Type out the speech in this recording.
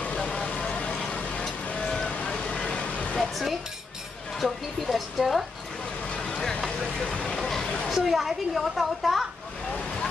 That's it. So give it a stir. So you are having your otak-otak.